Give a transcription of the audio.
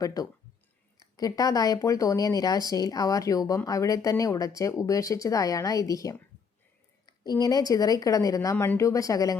കിട്ടാതായപ്പോൾ തോന്നിയ നിരാശയിൽ അവർ രൂപം അവിടെത്തന്നെ ഉടച്ച് ഉപേക്ഷിച്ചതായാണ് ഐതിഹ്യം. ഇങ്ങനെ ചിതറിക്കിടന്നിരുന്ന മൺരൂപശകലങ്ങൾ.